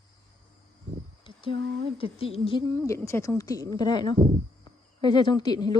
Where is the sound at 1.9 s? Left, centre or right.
Centre.